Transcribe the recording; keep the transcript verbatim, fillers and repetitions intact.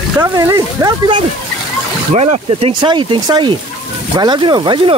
Tá feliz? Não, cuidado. Vai lá, tem que sair, tem que sair. Vai lá de novo, vai de novo.